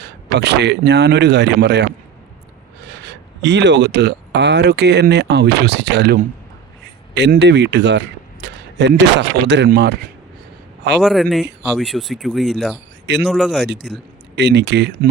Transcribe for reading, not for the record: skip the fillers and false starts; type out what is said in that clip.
പക്ഷേ ഞാനൊരു കാര്യം പറയാം, ഈ ലോകത്ത് ആരൊക്കെ എന്നെ അവിശ്വസിച്ചാലും എന്റെ വീട്ടുകാർ, എന്റെ സഹോദരന്മാർ, അവർ എന്നെ അവിശ്വസിക്കുകയില്ല എന്നുള്ള കാര്യത്തിൽ എനിക്ക്